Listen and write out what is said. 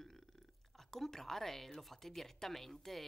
a comprare, lo fate direttamente.